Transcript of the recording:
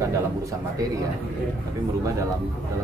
Dalam urusan materi ya, tapi merubah dalam